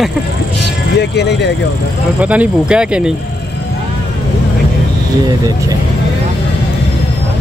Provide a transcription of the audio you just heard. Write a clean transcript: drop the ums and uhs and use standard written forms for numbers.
ये अकेले ही रह गया होगा और पता नहीं भूखा है कि नहीं। ये देखें।